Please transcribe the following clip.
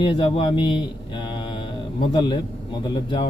নিয়ে যাব আমি মোদাল্লেব। মোদাল্লেব যাওয়ার।